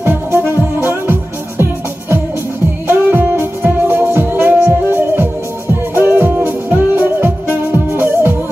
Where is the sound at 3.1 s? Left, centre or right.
Right.